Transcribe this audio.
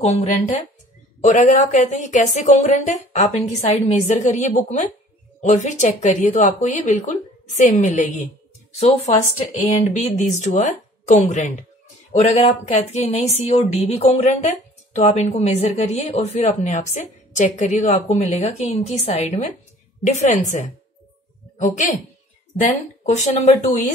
Congruent है। और अगर आप कहते हैं कि कैसे कॉन्ग्रुएंट है, आप इनकी साइड मेजर करिए बुक में और फिर चेक करिए तो आपको ये बिल्कुल सेम मिलेगी। So first A and B these two are congruent. और अगर आप कहते हैं कि नहीं सी और डी भी कॉन्ग्रुएंट है तो आप इनको मेजर करिए और फिर अपने आप से चेक करिए तो आपको मिलेगा कि इनकी साइड में डिफरेंस है। Okay, then question number 2 is.